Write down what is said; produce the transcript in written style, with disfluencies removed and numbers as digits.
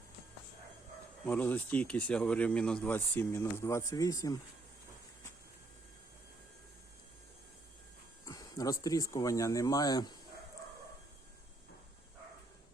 Морозостійкість, я говорив, мінус 27, мінус 28. Розтріскування немає.